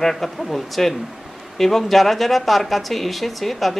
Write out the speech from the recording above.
কথা বলছেন এবং যারা যারা তার কাছে এসেছে তাদের।